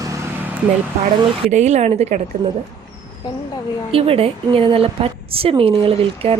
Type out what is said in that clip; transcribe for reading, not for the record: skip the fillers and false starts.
നെൽപ്പാടങ്ങൾക്കിടയിലാണിത് കിടക്കുന്നത്. ഇവിടെ ഇങ്ങനെ നല്ല പച്ച മീനുകൾ വിൽക്കാൻ.